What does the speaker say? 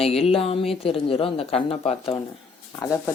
எல்லாமே தெரிஞ்சிடும் அந்த கண்ணை பார்த்தோன்னே. அதை.